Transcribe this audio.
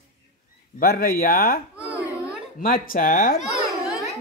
बर्रैया, मच्छर।